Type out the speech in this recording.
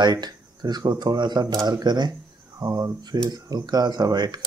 White, तो इसको थोड़ा सा डार्क करें और फिर हल्का सा वाइट।